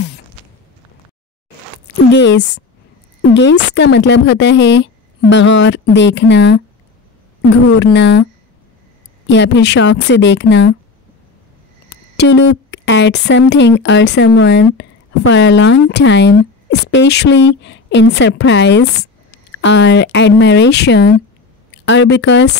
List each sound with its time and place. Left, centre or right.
2.1 s a woman's voice: left
7.6 s speech: left
9.3 s a woman's voice: left
11.9 s a woman's voice: left